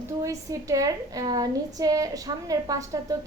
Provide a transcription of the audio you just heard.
দুই সিটের নিচে সামনের পাশটা তো।